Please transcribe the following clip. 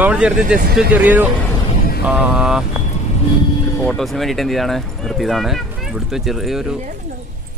നമ്മൾ ചേർത്ത് ജസ്റ്റ് ചെറിയൊരു ഫോട്ടോസിന് വേണ്ടിയിട്ട് എന്ത് ചെയ്താണ് നിർത്തിയതാണ്. ഇവിടുത്തെ ചെറിയൊരു.